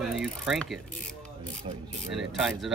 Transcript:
And you crank it, and it tightens it